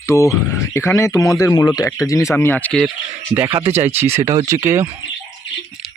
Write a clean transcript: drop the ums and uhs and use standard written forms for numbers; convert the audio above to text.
তো এখানে তোমাদের মূলত একটা জিনিস আমি আজকে দেখাতে চাইছি, সেটা হচ্ছে কি।